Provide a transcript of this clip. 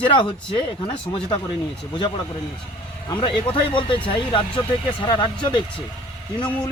নিজেরা হচ্ছে এখানে সমঝোতা করে নিয়েছে, বোঝাপড়া করে নিয়েছে। আমরা একথাই বলতে চাই, রাজ্য থেকে সারা রাজ্য দেখছে তৃণমূল।